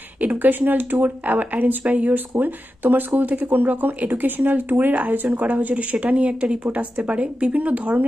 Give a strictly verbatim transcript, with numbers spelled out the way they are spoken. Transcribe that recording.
Educational tour arrange by your school, তোমার school থেকে কোনো রকম এডুকেশনাল ট্যুরের আয়োজন করা হয়েছিল, সেটা নিয়ে একটা রিপোর্ট আসতে পারে। বিভিন্ন ধরনের।